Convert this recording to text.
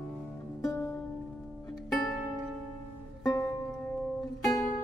(no speech)